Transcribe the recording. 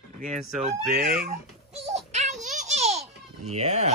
Getting so big. Yeah.